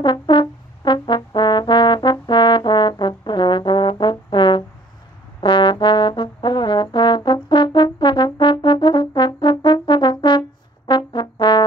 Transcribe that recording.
(no speech)